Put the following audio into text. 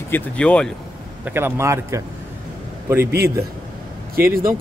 Etiqueta de óleo, daquela marca proibida, que eles não.